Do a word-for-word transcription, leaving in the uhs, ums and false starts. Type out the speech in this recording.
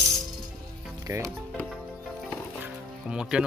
Oke. Kemudian.